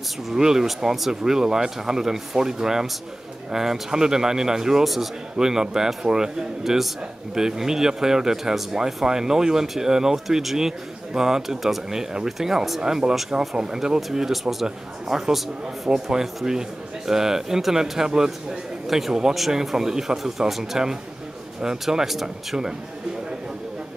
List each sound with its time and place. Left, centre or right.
0.3 s speech: centre
5.4 s speech: centre
13.1 s speech: centre
21.9 s speech: centre